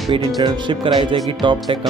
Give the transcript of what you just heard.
Paid internship कराई जाएगी top tech.